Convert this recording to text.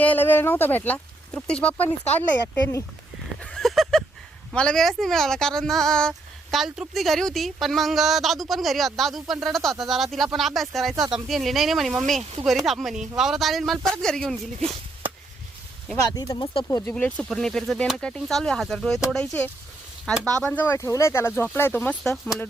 यायला वेळ नव्हता भेटला. तृप्तीश बाप्पांनीच काढलं एकट्यांनी, मला वेळच नाही मिळाला. कारण काल तृप्ती घरी होती, पण मग दादू पण घरी होता. दादू पण रडत होता जरा, तिला पण अभ्यास करायचा होता. मग ती म्हणली, नाही नाही म्हणे मम्मी, तू घरी थांब म्हणे. वावरात आले आणि मला परत घरी घेऊन गेली ती. हे बा, आता इथं मस्त 4G bullet super नेपेरचं बेन कटिंग चालू आहे. हजार डोळे तोडायचे. आज बाबांजवळ ठेवलंय त्याला, झोपलाय तो मस्त. म्हणलं.